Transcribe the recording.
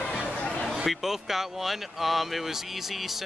We both got one. It was easy.